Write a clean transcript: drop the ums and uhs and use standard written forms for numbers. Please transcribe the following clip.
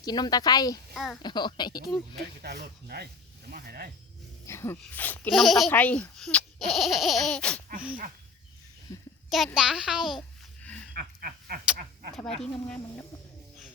กินนมตะไคร้ เออ โอ้ย ได้กระตารถไหนจะมาให้ได้ กินนมตะไคร้ จะได้ให้ สบายดีงามๆมึงเนาะ